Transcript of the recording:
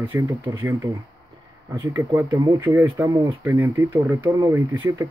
Al 100%. Así que cuídate mucho, ya estamos pendientitos. Retorno 27.